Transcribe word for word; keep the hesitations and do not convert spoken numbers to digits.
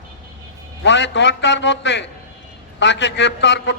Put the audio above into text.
কয়েক ঘন্টার মধ্যে তাকে গ্রেপ্তার করতে।